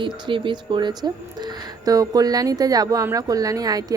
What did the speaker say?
Three piece পরেছে। তো কল্যাণীতে যাব আমরা, কল্যাণী IT.